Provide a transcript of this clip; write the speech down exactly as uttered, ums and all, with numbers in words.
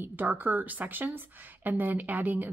Darker sections and then adding